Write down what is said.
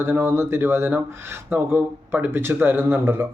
തിരുവചനം നമുക്ക് പഠിപ്പിച്ചു തരുന്നുണ്ടല്ലോ.